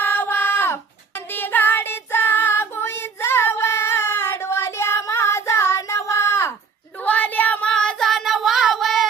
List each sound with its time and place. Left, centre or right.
0.0 s child singing: left
7.0 s a sound: centre
7.7 s child singing: centre